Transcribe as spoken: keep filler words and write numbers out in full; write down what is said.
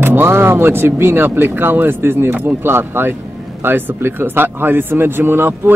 Mamă, ce bine a plecat, mă, sunteți nebun, clar. Hai, hai să plecăm, hai, haide să mergem înapoi.